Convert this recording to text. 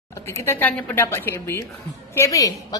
Okey, kita tanya pendapat Cik B. Cik B,